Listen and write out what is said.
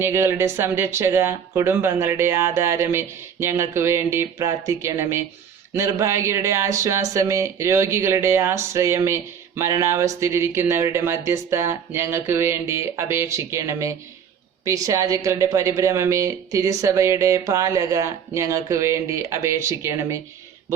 കന്യകകളുടെ സംരക്ഷക, കുടുംബങ്ങളുടെ ആധാരമേ, ഞങ്ങൾക്ക് വേണ്ടി പ്രാർത്ഥിക്കണമേ. നിർഭാഗ്യരുടെ ആശ്വാസമേ, രോഗികളുടെ ആശ്രയമേ, മരണാവസ്ഥയിലിരിക്കുന്നവരുടെ മധ്യസ്ഥ, ഞങ്ങൾക്ക് വേണ്ടി അപേക്ഷിക്കണമേ. പിശാചുക്കളുടെ പരിഭ്രമമേ, തിരുസഭയുടെ പാലക, ഞങ്ങൾക്ക് വേണ്ടി അപേക്ഷിക്കണമേ.